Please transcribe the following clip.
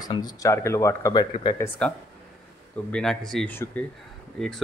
समझे 4 किलोवाट का battery pack है इसका। तो बिना किसी इशू के एक सौ।